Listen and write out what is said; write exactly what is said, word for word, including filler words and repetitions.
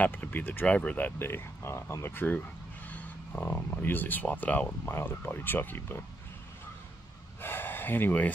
Happened to be the driver that day uh, on the crew. Um, I usually swapped it out with my other buddy Chucky, but anyway.